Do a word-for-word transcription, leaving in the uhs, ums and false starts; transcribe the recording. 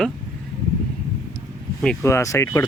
మీకు ఆ సైట్ కూడా.